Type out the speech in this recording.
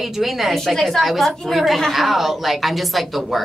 Are you doing this? Like, 'cause I was freaking out. Like, I'm just like the worst.